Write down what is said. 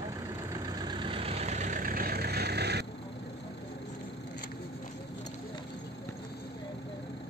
(no speech)